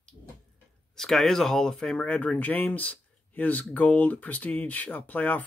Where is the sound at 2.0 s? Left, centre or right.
Left.